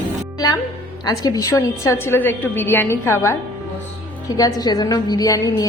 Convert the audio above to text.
আজকে ভীষণ ইচ্ছা হচ্ছিল যে একটু বিরিয়ানি খাবার, ঠিক আছে, সেজন্য বিরিয়ানি নিয়ে।